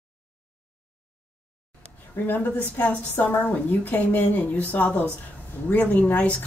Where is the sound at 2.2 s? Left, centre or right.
Left.